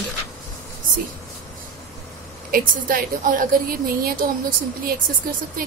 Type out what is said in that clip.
See, access the item, और अगर ये नहीं है तो हम लोग सिंपली एक्सेस कर सकते हैं।